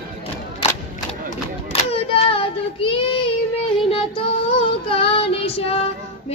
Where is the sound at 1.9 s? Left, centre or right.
Left.